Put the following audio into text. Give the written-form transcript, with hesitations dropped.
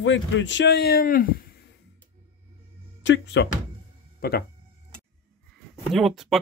Выключаем. Чик, все. Пока. И вот.